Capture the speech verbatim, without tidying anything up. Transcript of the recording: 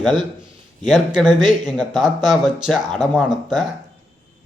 ஏற்கனவே எங்கள் தாத்தா வச்ச அடமானத்தை.